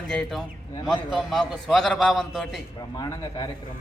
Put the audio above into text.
చేయటం మొత్తం మాకు సోదర భావంతో బ్రహ్మాండంగా కార్యక్రమం.